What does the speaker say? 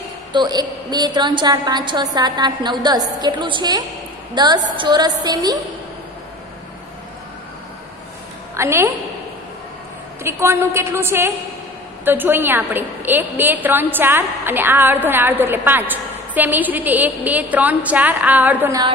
તો 1, 2, 3, 4, 5, 6, 7, 8, 9, 10. કેટલું છે? 10 ચોરસ સેમી. અને ત્રિકોણનું કેટલું છે? તો જોઈએ આપણે, 1, 2, 3, 4 અને આ અડધો અને આ અડધો એટલે 5. સેમ એ જ રીતે 1, 2, 3, 4, આ અડધો અને આ.